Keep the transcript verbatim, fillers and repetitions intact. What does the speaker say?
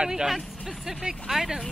We had specific items.